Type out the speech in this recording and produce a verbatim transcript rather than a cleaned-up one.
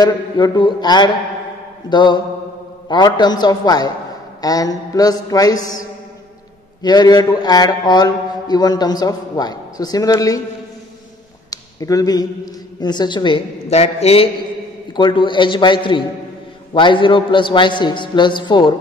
You have to add the odd terms of y and plus twice here you have to add all even terms of y. So similarly it will be in such a way that a equal to h by three, y zero plus y six plus four.